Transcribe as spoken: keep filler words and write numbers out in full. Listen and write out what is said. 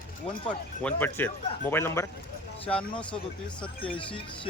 वनपट. वनपटचे आहेत. Mobile number? शहाण्णव सदोतीस सत्याऐंशी.